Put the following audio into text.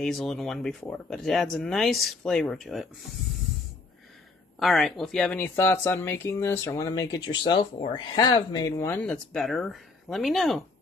Basil in one before, but it adds a nice flavor to it. Alright, well, if you have any thoughts on making this or want to make it yourself or have made one that's better, let me know.